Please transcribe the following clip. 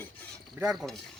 বিরাট গরম।